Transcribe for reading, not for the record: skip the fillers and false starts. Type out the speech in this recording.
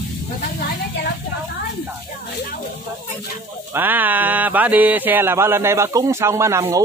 Bà đi xe là bà lên đây bà cúng xong bà nằm ngủ.